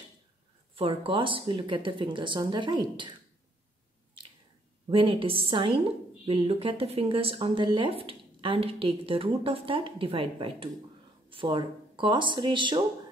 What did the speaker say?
For cos, we look at the fingers on the right. When it is sine, we'll look at the fingers on the left and take the root of that, divide by 2. For cos ratio,